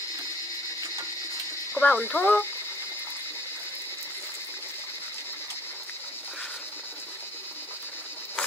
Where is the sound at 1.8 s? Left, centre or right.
Left.